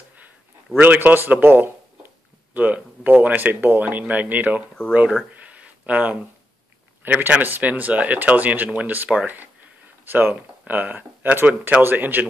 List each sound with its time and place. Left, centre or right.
0.7 s speech: right
5.3 s a sound: right
7.0 s speech: right